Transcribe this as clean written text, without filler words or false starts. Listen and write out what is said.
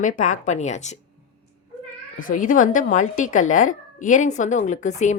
Back பண்ணியாச்சு. So இது வந்து multi colour earrings வந்து உங்களுக்கு சேம்.